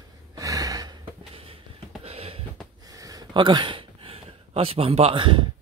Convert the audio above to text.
あかん。足パンパン。